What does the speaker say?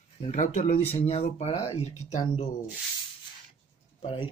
El router lo he diseñado para ir quitando